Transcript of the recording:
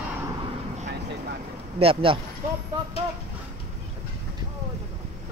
Đẹp nhỉ?